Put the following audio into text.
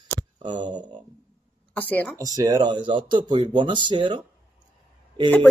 A sera. A sera, esatto, e poi il buonasera. E poi